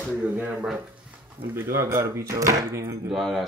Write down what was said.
See you again, bro. Bitch, do I gotta beat your ass again? Do I got